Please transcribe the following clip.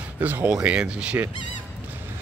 Just hold hands and shit.